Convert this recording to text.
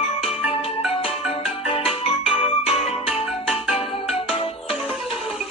(no speech)